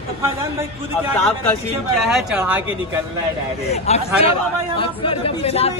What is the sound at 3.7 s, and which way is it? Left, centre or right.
Speech, left.